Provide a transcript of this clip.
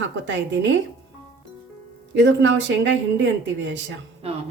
ಹಾಕೋತಾ ಇದ್ದೀನಿ. ಇದಕ್ಕೆ ನಾವು ಶೇಂಗಾ ಹಿಂಡಿ ಅಂತೀವಿ ಆಶಾ.